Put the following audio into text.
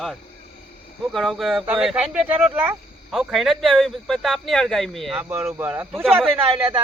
શું કરો કે તમે ખાઈને બેઠા રોટલા? હવે ખાઈને જ બે પછી તાપની હળગાઈ મેં. હા, બરોબર. તું શું થઈને આવ્યો?